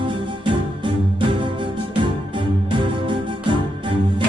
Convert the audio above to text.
(no speech)